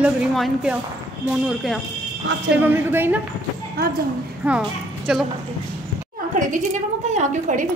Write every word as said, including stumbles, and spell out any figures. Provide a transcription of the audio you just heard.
लग रही वहाँ इनके यहाँ, मोनू और के यहाँ। आप तेरी मम्मी भी गई ना? आप जाओ। हाँ चलो। यहाँ खड़ी थी जिन्हें मैं यहाँ क्यों खड़ी?